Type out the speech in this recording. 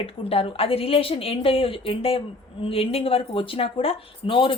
పెట్టుకుంటారు. అది relation ending వరకు వచ్చినా కూడా నోరు.